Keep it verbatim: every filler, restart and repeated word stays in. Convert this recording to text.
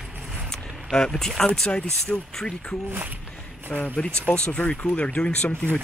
Uh, but the outside is still pretty cool. Uh, but it's also very cool. They're doing something with